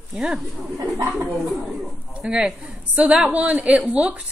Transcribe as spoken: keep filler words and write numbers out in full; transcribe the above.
Yeah. Okay, so that one, it looked